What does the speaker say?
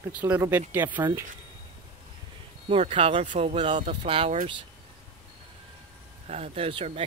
Looks a little bit different. More colorful with all the flowers. Those are my